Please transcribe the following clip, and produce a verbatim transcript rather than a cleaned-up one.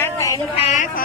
สินค้า